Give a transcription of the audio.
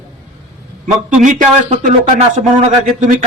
मग तुम्ही त्यावेळेस फक्त लोकांना असं म्हणू नका की तुम्ही.